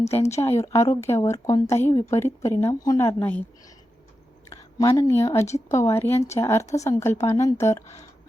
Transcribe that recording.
त्यांच्या आरोग्यावर कोणताही विपरीत परिणाम होणार नाही. माननीय अजित पवार यांच्या अर्थसंकल्पानंतर.